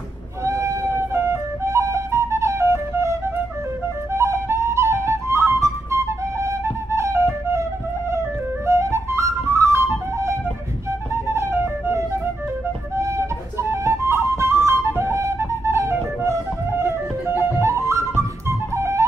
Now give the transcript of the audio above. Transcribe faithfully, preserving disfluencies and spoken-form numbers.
(no speech)